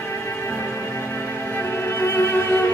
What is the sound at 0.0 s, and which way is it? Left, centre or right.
Music, left.